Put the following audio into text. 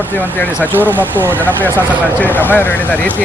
ಅಂತೇಳಿ ಸಚಿವರು ಮತ್ತು ಜನಪ್ರಿಯ ಶಾಸಕ ಎಚ್.ಡಿ. ತಮ್ಮಯ್ಯವರು ಹೇಳಿದ ರೀತಿ.